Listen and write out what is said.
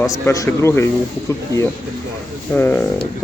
Клас, перший, другий тут є.